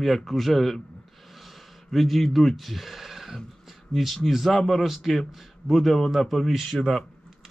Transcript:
Як вже відійдуть нічні заморозки, буде вона поміщена.